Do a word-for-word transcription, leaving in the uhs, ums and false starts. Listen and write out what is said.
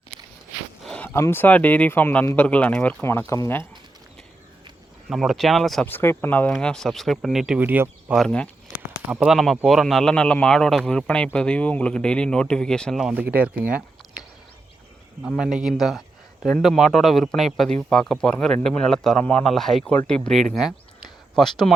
Amsa dairy farm நண்பர்கள் அனைவருக்கும் வணக்கம்ங்க. நம்மளோட சேனலை சப்ஸ்கிரைப் பண்ணாதவங்க சப்ஸ்கிரைப் பண்ணிவிட்டு வீடியோ பாருங்கள். அப்போ தான் நம்ம போகிற நல்ல நல்ல மாடோட விற்பனை பதிவு உங்களுக்கு டெய்லி நோட்டிஃபிகேஷனில் வந்துக்கிட்டே இருக்குங்க. நம்ம இன்றைக்கி இந்த ரெண்டு மாட்டோட விற்பனை பதிவு பார்க்க போகிறோங்க. ரெண்டுமே நல்ல தரமான நல்ல ஹை குவாலிட்டி ப்ரீடுங்க. ஃபஸ்ட்டு.